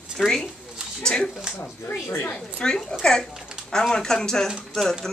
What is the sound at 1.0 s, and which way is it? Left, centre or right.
Speech, centre.